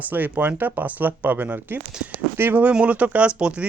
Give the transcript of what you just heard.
এই পয়েন্টটা 5 লাখ পাবেন আর কি। তো এইভাবে মূলত কাজ প্রতিদিন।